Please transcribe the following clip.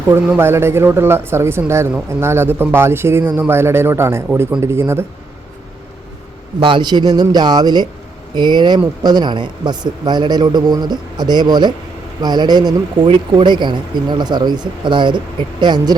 കോഴിക്കോട് നിന്നും വയലടയിലോട്ടുള്ള സർവീസ് ഉണ്ടായിരുന്നു. എന്നാൽ അതിപ്പം ബാലുശ്ശേരിയിൽ നിന്നും വയലടയിലോട്ടാണ് ഓടിക്കൊണ്ടിരിക്കുന്നത്. ബാലുശ്ശേരിയിൽ നിന്നും രാവിലെ 7:30-നാണ് ബസ് വയലടയിലോട്ട് പോകുന്നത്. അതേപോലെ വയലടയിൽ നിന്നും കോഴിക്കോടേക്കാണ് പിന്നെയുള്ള സർവീസ്. അതായത് 8:05.